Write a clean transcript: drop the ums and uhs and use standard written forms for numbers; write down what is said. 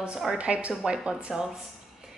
Are types of white blood cells.